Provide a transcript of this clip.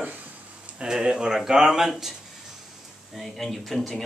or a garment, and you're printing.